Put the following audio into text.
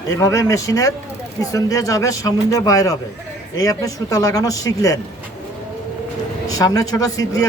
এভাবে মেশিনের পিছন দিয়ে যাবে, সামন দিয়ে বাইর হবে। এই আপনি সুতা লাগানো শিখলেন। সামনে ছোট ছিদ্রি।